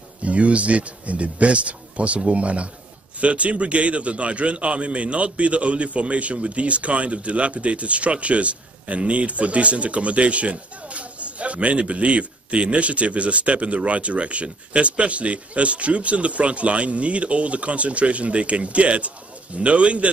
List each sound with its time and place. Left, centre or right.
0.2 s a man's voice: right